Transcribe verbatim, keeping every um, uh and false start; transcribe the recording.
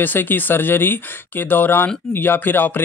जैसे कि सर्जरी के दौरान या फिर ऑपरेशन।